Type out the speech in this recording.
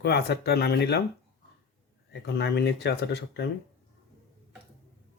আচারটা নামিয়ে নিলাম। এখন নামিয়ে নিচ্ছি আচারটা সবটা আমি।